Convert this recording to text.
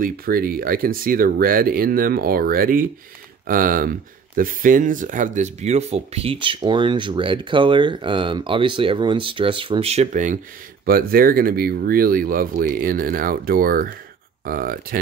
Pretty. I can see the red in them already. The fins have this beautiful peach, orange, red color. Obviously, everyone's stressed from shipping, but they're going to be really lovely in an outdoor tank.